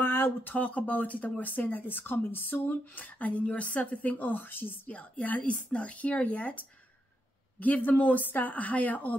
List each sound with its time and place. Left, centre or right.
0.0 s speech: left
4.8 s speech: left
5.5 s speech: left
7.6 s speech: left